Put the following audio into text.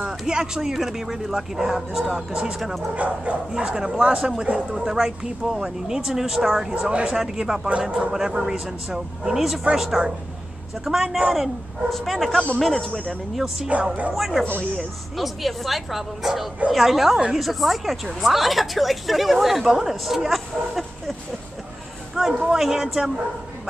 You're going to be really lucky to have this dog because he's going to blossom with the right people, and he needs a new start. His owners had to give up on him for whatever reason, so he needs a fresh start. So come on down and spend a couple minutes with him, and you'll see how wonderful he is. Also, if you have fly problems, he'll eat all of Yeah, I know. He's a flycatcher. Wow. He's gone after like three of What a them. bonus. Yeah. Good boy, handsome.